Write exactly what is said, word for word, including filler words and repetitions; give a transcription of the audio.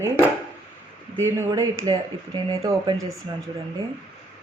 దీన్ని కూడా ఇట్లా ఇప్పుడు నేనైతే ఓపెన్ చేస్తున్నాను చూడండి.